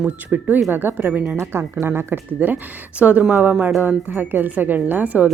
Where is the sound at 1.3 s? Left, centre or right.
Right.